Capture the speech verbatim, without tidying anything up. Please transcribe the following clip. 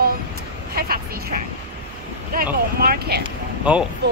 批發市場，即係個 market。好。